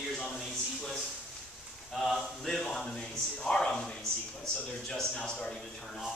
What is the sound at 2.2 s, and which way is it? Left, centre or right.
A man's voice, centre.